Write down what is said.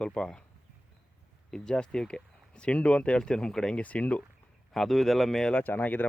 ಸ್ವಲ್ಪ ಇದು ಜಾಸ್ತಿ ಇವಕ್ಕೆ ಸಿಂಡು ಅಂತ ಹೇಳ್ತೀವಿ ನಮ್ಮ ಕಡೆ, ಹೆಂಗೆ ಸಿಂಡು ಅದು ಇದೆಲ್ಲ ಮೇಲ ಚೆನ್ನಾಗಿದ್ರೆ.